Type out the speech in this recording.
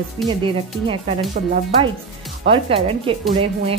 ने दे रखी है करण को लव बाइट्स और करण के उड़े हुए।